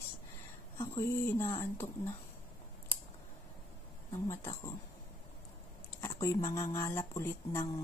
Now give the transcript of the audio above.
Ako'y naantok na ng mata ko. Ako'y mangangalap ulit ng